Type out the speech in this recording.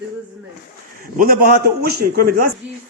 Ходили з ним. Були багато учнів, крім 12.